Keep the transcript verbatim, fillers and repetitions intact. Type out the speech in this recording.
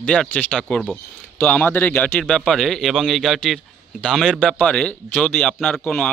দেওয়ার চেষ্টা করব। তো আমাদের এই গাড়িটির ব্যাপারে এবং এই গাড়িটির দামের ব্যাপারে যদি আপনার কোনো